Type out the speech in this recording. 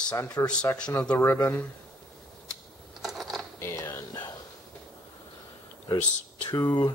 Center section of the ribbon, and there's two